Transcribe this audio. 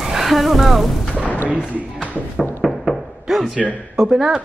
I don't know. Crazy. He's here. Open up.